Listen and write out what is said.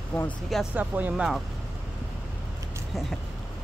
You got stuff on your mouth.